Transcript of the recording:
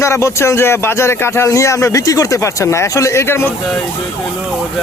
আপনারা বলছেন যে বাজারে কাঁঠাল নিয়ে আমরা বিক্রি করতে পারছেন না, আসলে এটার মধ্যে।